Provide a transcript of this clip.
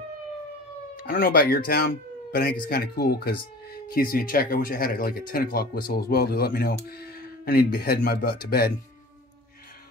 I don't know about your town, but I think it's kind of cool because it keeps me in check. I wish I had like a 10 o'clock whistle as well to let me know I need to be heading my butt to bed.